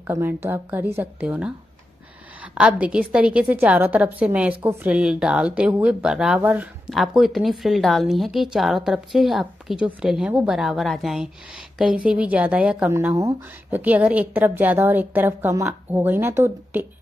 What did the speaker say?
Comment तो आप कर ही सकते हो ना। आप देखिए इस तरीके से चारों तरफ से मैं इसको फ्रिल डालते हुए बराबर, आपको इतनी फ्रिल डालनी है कि चारों तरफ से आपकी जो फ्रिल है वो बराबर आ जाएं, कहीं से भी ज़्यादा या कम ना हो, क्योंकि अगर एक तरफ ज़्यादा और एक तरफ कम हो गई ना तो।